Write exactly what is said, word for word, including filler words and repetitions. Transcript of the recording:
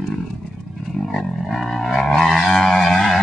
(no speech)